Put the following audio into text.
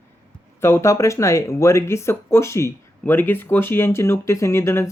चौथा प्रश्न आहे, वर्गीस कोशी. वर्गीस कोशी यांचे नुकतेच निधन.